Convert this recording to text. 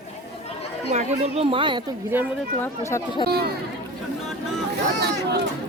মাকে বলবো, মা এত ভিড়ের মধ্যে তোমার প্রসাদ।